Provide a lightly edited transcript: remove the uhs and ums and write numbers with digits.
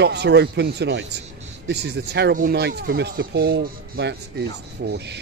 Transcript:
Shops are open tonight. This is a terrible night for Mr. Paul, that is for sure.